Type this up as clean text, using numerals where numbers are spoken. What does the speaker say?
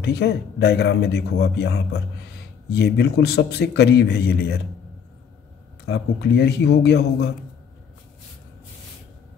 ठीक है, डायग्राम में देखो आप यहाँ पर, ये बिल्कुल सबसे करीब है ये लेयर, आपको क्लियर ही हो गया होगा।